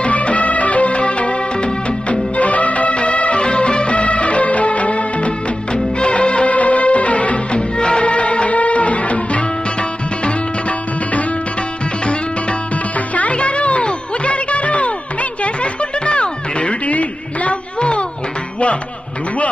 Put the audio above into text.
చారి గారు, పూజారి గారు, మేం చేసేసుకుంటున్నాం. ఏమిటి? లవ్వు. అవ్వా, నువ్వా?